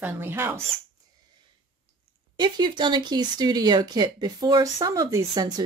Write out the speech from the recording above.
Friendly house. If you've done a Keyestudio kit before, some of these sensors